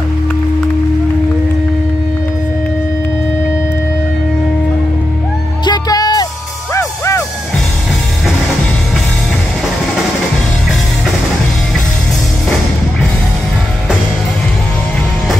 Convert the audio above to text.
Kick it! Woo, woo!